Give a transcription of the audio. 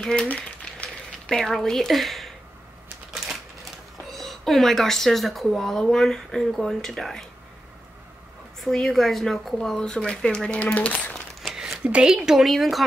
Him. Barely. Oh my gosh, there's the koala one. I'm going to die. Hopefully you guys know koalas are my favorite animals. They don't even come.